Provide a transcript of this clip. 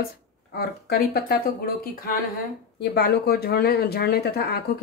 और करी पत्ता तो गुणों की खान है। ये बालों को झड़ने तथा आंखों की।